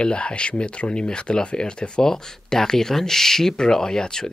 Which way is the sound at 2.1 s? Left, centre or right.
Centre.